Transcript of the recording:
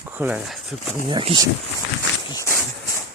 Cholera, to pewnie jakiś.